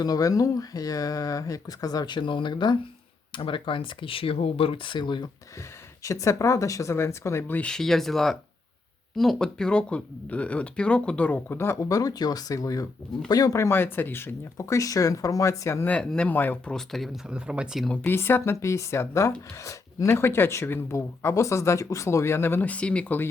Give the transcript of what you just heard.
Новину, яку сказав чиновник, да, американський, що його уберуть силою. Чи це правда, що Зеленського найближче? Я взяла, ну, от півроку до року, да, уберуть його силою, по ньому приймається рішення. Поки що інформація немає в просторі інформаційному. 50 на 50, да? Не хотять, щоб він був. Або создать условия невыносимі, коли.